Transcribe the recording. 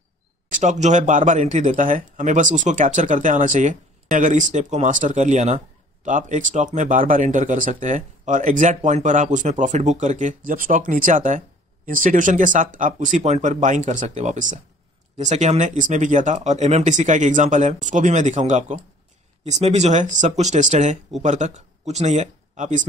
Stock जो है बार बार entry देता है, हमें बस उसको कैप्चर करते आना चाहिए। अगर इस स्टेप को मास्टर कर लिया ना तो आप एक स्टॉक में बार बार एंटर कर सकते हैं और एग्जैक्ट पॉइंट पर आप उसमें प्रॉफिट बुक करके जब स्टॉक नीचे आता है इंस्टीट्यूशन के साथ आप उसी पॉइंट पर बाइंग कर सकते हैं वापस से, जैसा कि हमने इसमें भी किया था। और MMTC का एक एग्जाम्पल है, उसको भी मैं दिखाऊंगा आपको। इसमें भी जो है सब कुछ टेस्टेड है, ऊपर तक कुछ नहीं है। आप इसमें।